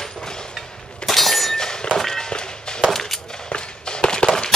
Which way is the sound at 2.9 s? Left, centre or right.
Centre.